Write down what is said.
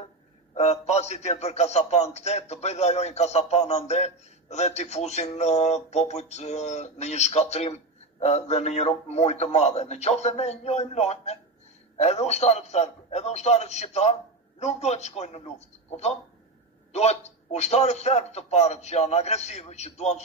Pasi të jetë bërë kasapan këte, të bëjë dhe ajo një kasapan ande dhe t'i fusin popujt në një shkatërrim dhe në një rrëmujë të madhe. Në qoftë se ne njohim lojën, edhe ushtarët serbë, edhe ushtarët shqiptarë nuk duhet të shkojnë në luftë, kupton? Duhet ushtarët serbë të parët që janë agresivë, që duan.